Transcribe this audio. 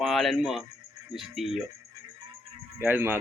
Pangalan mo ah. Yung si Tio. Yan mga.